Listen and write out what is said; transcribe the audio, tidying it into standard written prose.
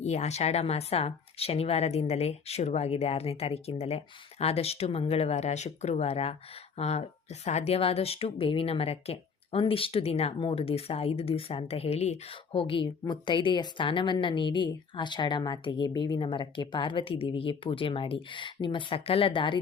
ಈ ಆಷಾಢ ಮಾಸ ಶನಿವಾರದಿಂದಲೇ ಶುರುವಾಗಿದೆ, 6ನೇ ತಾರೀಕಿಂದಲೇ. ಆದಷ್ಟು ಮಂಗಳವಾರ, ಶುಕ್ರವಾರ ಸಾಧ್ಯವಾದಷ್ಟು ಬೇವಿನ ಮರಕ್ಕೆ ಒಂದಿಷ್ಟು ದಿನ, 3 ದಿವಸ, 5 ದಿವಸ ಅಂತ ಹೇಳಿ ಹೋಗಿ ಮುತ್ತೈದೆಯ ಸ್ಥಾನವನ್ನು ನೀಡಿ ಆಷಾಢ ಮಾತೆಗೆ, ಬೇವಿನ ಮರಕ್ಕೆ, ಪಾರ್ವತಿ ದೇವಿಗೆ ಪೂಜೆ ಮಾಡಿ ನಿಮ್ಮ ಸಕಲ.